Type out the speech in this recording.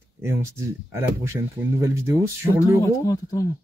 Et on se dit à la prochaine pour une nouvelle vidéo sur l'Euro. Attends, attends, attends.